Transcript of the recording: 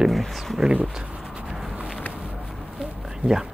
It's really good. Yeah.